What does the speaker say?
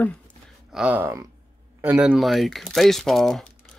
And then like baseball.